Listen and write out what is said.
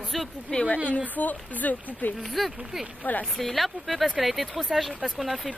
The poupée, ouais. Il nous faut The poupée. The poupée. Voilà, c'est la poupée parce qu'elle a été trop sage, parce qu'on a fait